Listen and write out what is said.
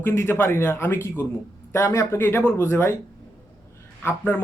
দিতে পারি না, আমি কি করবো? তাই আমি আপনাকে এটা বলবো যে ভাই, আপনার